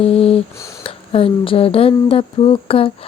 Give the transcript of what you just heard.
அன்றடர்ந்த பூக்கள்.